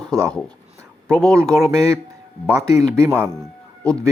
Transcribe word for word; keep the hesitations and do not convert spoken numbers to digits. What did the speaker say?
প্রবল গরমে বাতিল বিমান, উদ্বিগ্ন।